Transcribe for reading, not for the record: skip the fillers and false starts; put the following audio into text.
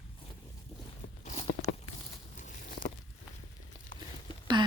ป่า